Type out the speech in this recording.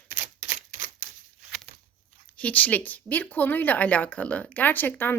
Hiçlik, bir konuyla alakalı gerçekten.